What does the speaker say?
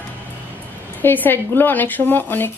এই সাইডগুলো অনেক সময় অনেক